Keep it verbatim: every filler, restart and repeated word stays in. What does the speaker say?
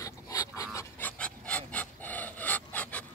(no speech)